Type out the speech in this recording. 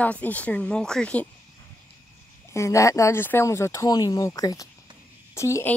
Southeastern mole cricket. And that I just found was a tawny mole cricket.